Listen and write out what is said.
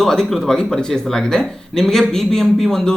ಅಧಿಕೃತವಾಗಿ ಪರಿಚಯಿಸಲಾಗಿದೆ. ನಿಮಗೆ ಬಿಬಿಎಂಪಿ ಒಂದು.